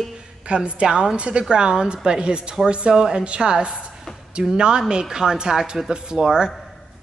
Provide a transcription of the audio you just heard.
Comes down to the ground, but his torso and chest do not make contact with the floor.